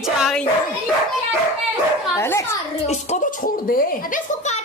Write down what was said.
आ गई। एलेक्स इसको तो छोड़ दे। अबे इसको काट।